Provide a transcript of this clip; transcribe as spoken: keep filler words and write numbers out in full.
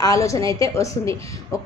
ఆలోచన అయితే వస్తుంది.